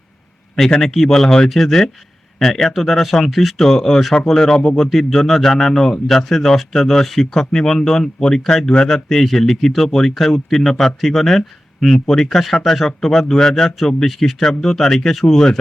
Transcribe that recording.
এখানে কি বলা হয়েছে যে এত দ্বারা সংশ্লিষ্ট সকলের অবগতির জন্য জানানো যাচ্ছে যে অষ্টাদশ শিক্ষক নিবন্ধন পরীক্ষায় 2023-এ লিখিত পরীক্ষায় উত্তীর্ণ প্রার্থীগণের পরীক্ষা 27 অক্টোবর 2024 খ্রিস্টাব্দ তারিখে শুরু হয়েছে।